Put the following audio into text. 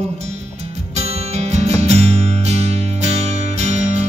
(no speech)